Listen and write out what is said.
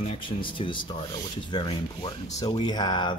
Connections to the starter, which is very important. So we have